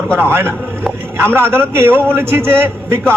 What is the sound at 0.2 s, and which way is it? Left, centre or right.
A man's voice, right.